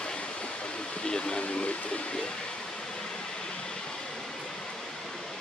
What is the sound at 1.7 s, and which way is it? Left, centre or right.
Speech, left.